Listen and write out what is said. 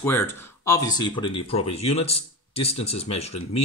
Squared. Obviously, you put in the appropriate units. Distance is measured in meters.